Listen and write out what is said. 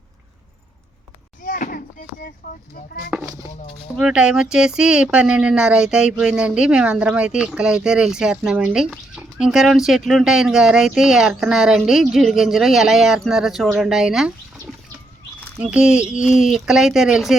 ఇప్పుడు టైం వచ్చేసి 12:30 అయితే అయిపోయిందండి. మేమందరం అయితే ఇక్కలైతే రెలిసేస్తున్నామండి. ఇంకా 2 చెట్లు ఉంటాయి, ఆయన గారు అయితే ఏరుతున్నారండి. జీడి గింజలు ఎలా ఏరుతున్నారో చూడండి ఆయన. ఇంక ఈ ఇక్కలైతే రెలిసి.